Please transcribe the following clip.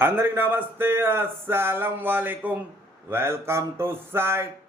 అందరికి నమస్తే, అస్సలం వాలేకుం. Welcome to Sai.